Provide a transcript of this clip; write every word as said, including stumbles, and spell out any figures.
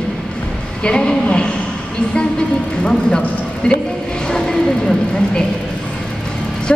ギャラリー内日産ブティックモクロプレゼンテーションルームにおきまして。